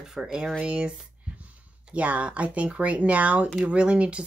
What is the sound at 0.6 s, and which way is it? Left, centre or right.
Speech, right.